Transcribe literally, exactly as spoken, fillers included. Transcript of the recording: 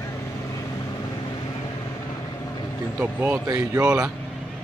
Distintos botes y yolas.